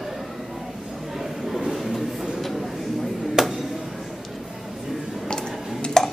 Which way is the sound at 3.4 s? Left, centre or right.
Centre.